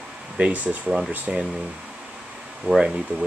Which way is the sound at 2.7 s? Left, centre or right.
Centre.